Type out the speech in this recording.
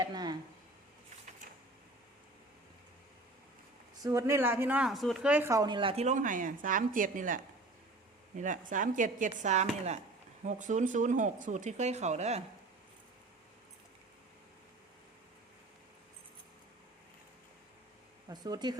นะ สูตรนี่แหละพี่น้อง สูตรเคยเข้านี่แหละที่ลงให้อ่ะ37นี่แหละ นี่แหละ3773นี่แหละ6006สูตรที่เคยเข้าเด้อ สูตรที่